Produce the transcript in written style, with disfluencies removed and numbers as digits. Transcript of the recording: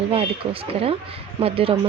ಅದಕ್ಕೋಸ್ಕರ ಮದ್ದೂರಮ್ಮ.